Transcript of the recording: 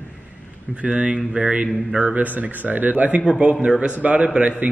I'm feeling very nervous and excited. I think we're both nervous about it, but I think